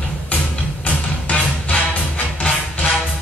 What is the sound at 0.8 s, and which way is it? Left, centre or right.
Music, left.